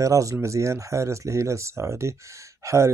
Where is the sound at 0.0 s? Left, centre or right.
Right.